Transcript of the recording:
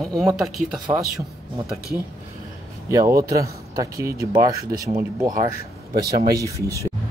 Uma tá aqui, tá fácil, uma tá aqui. E a outra tá aqui debaixo desse monte de borracha, vai ser a mais difícil.